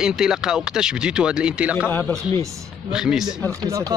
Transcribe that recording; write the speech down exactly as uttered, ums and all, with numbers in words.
الانطلاقة وقتاش بديتوا هذه الانطلاقة؟ بالخميس. الخميس. الخميس.